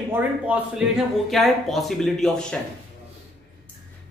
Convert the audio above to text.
Important postulate है वो क्या है? Possibility of shell.